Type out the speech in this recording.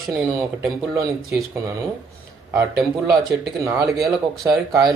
నేను ఒక టెంపుల్లో తీసుకున్నాను. ఆ టెంపుల్లో ఆ చెట్టుకి 4 ఏళ్ళకు ఒకసారి కాయలు.